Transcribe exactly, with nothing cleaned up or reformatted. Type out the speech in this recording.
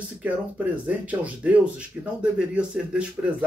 Que era um presente aos deuses que não deveria ser desprezado.